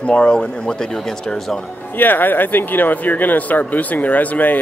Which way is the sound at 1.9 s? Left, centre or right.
Left.